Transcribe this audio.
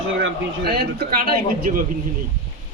গ্রাম 300 গ্রাম। তো কাটাই খুঁজছে পাবি নি।